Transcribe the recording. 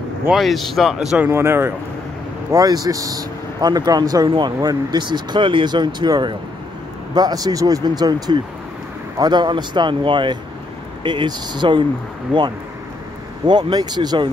Why is that a zone 1 area? Why is this underground zone 1 when this is clearly a zone 2 area? Battersea's always been zone 2. I don't understand why it is zone 1. What makes it zone